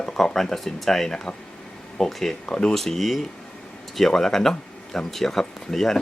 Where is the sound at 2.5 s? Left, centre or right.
Left.